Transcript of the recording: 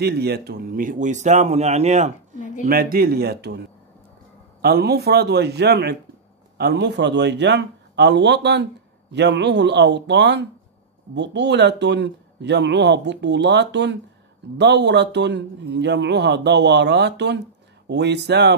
ميدالية. وسام يعني ميدالية. المفرد والجمع، المفرد والجمع. الوطن جمعه الأوطان، بطولة جمعها بطولات، دورة جمعها دورات، وسام.